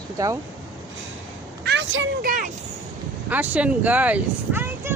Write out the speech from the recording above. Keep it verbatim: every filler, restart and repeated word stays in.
যাও। আসেন গাইস। আসেন গাইস। আমি তো।